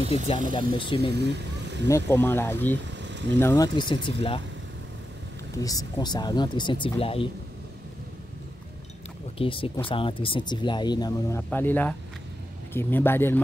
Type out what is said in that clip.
Nou te di a medam mesye, men ni, men kòman la ye. Nou nan rantre Sentiv la. Ok, se konsa rantre Sentiv la ye. Ok, se konsa rantre Sentiv la ye nan moman n ap pale la. Ok, men ba Dèlma.